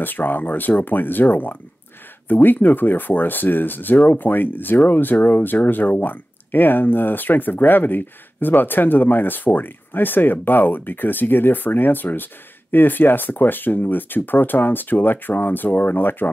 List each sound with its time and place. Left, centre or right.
0.0 s speech: left